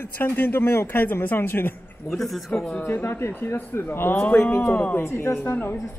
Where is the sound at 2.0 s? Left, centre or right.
Centre.